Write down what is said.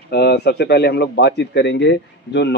सबसे पहले हम लोग बातचीत करेंगे जो।